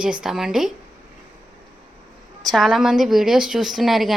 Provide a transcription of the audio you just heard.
చేస్తామండి. చాలామంది వీడియోస్ చూస్తున్నారు.